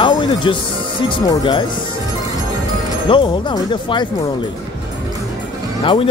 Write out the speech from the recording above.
Now we need just 6 more, guys. No, hold on, we need 5 more only. Now we need